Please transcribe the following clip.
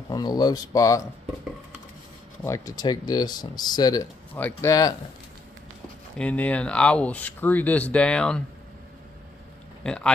On the low spot, I like to take this and set it like that. And then I will screw this down. And I